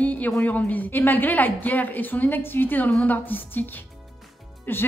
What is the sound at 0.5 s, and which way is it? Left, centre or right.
A woman's voice, left.